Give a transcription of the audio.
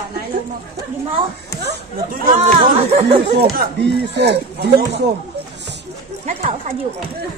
B 10, B 10, B 10. Na thau kha diu.